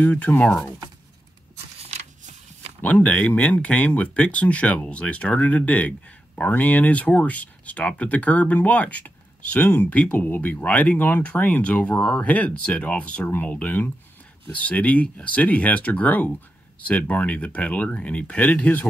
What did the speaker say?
Tomorrow. One day, men came with picks and shovels. They started to dig. Barney and his horse stopped at the curb and watched. Soon people will be riding on trains over our heads, said Officer Muldoon. A city has to grow, said Barney the peddler, and he petted his horse.